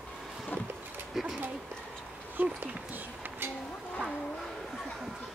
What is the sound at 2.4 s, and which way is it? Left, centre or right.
Speech, right.